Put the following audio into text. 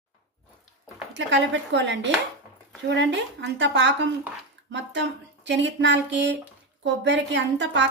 ఇట్లా కలపెట్టుకోవాలండి. చూడండి, అంత పాకం మొత్తం శనగిత్తనాలకి కొబ్బరికి అంత పాకం.